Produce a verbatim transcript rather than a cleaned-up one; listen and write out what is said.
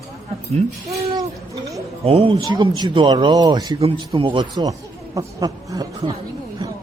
응? 어우, 시금치도 알아. 시금치도 먹었어.